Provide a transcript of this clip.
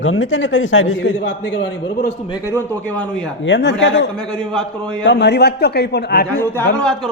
ગમે તેને કરી સાહેબ. એવી રીતે વાત નહીં કરવાની, બરોબર? વસ્તુ મેં કર્યું ને તો કહેવાનું યાર. એમ નથી કહેતો. તમે direct તમે કર્યું એમ વાત કરો યાર. તો મારી વાત તો કઈ પણ જ્યાં જવું ત્યાં આગળ વાત કરો.